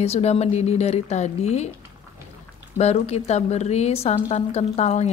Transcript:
Ini sudah mendidih dari tadi, baru kita beri santan kentalnya.